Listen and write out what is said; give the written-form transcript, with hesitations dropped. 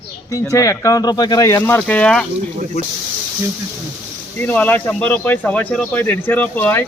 351 रुपये करा. An mark या. तीन वाला 100 रुपये, 125 रुपये, 150 रुपये.